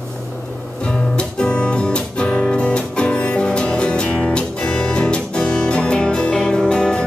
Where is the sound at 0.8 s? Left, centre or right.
Centre.